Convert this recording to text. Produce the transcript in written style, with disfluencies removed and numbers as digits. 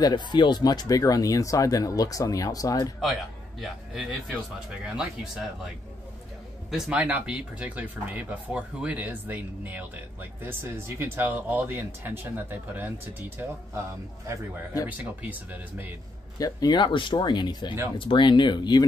That it feels much bigger on the inside than it looks on the outside. Oh yeah, yeah, it feels much bigger. And like you said, like, this might not be particularly for me, but for who it is, they nailed it. Like, this is, you can tell all the intention that they put into detail everywhere. Yep. Every single piece of it is made. Yep, and you're not restoring anything. No. It's brand new. Even